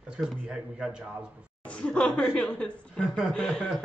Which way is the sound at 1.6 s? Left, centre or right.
Left.